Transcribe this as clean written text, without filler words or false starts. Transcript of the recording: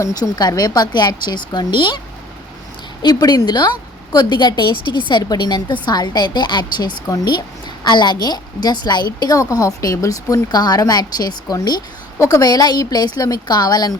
కొంచెం కరివేపాకు యాడ్ చేసుకోండి. ఇప్పుడు ఇందులో కొద్దిగా టేస్ట్కి సరిపడినంత సాల్ట్ అయితే యాడ్ చేసుకోండి. అలాగే జస్ట్ లైట్గా ఒక half table spoon కారం యాడ్ చేసుకోండి. ఒకవేళ ఈ ప్లేస్లో మీకు కావాలనుకుంటే.